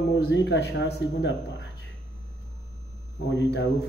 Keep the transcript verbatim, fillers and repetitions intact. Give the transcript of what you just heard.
Vamos encaixar a segunda parte, onde estava o